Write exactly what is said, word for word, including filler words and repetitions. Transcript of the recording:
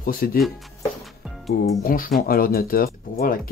Procéder au branchement à l'ordinateur pour voir la